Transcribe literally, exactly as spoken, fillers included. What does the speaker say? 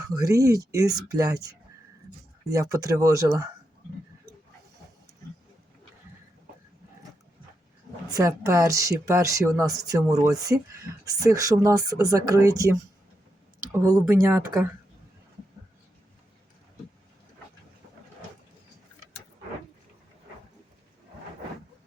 Гріють і сплять. Я потривожила. Це перші, перші у нас в цьому році, з цих, що в нас закриті голубенятка.